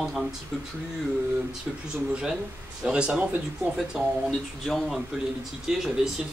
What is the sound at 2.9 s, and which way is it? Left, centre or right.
Speech, centre.